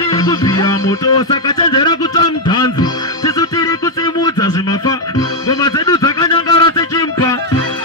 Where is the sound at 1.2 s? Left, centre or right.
Centre.